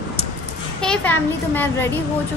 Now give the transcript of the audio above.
हे family, तो मैं ready हो चुकी।